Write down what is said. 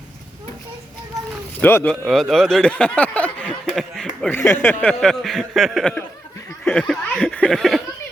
જો જો, હવે દોડ.